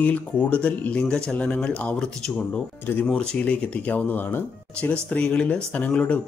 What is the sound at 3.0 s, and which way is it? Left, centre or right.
Speech, centre.